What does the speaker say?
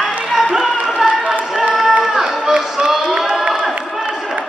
ありがとうございました。いやー、素晴らしい。